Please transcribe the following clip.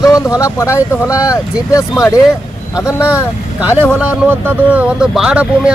ಒಂದು ಹೊಲ ಪಡ ಇದ್ದ ಹೊಲ GPS ಮಾಡಿ ಅದನ್ನು ಖಾಲಿ ಹೊಲ ಅನ್ನುವಂಥದ್ದು ಒಂದು ಬಾಡ ಭೂಮಿ.